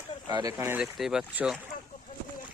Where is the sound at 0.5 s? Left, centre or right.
Right.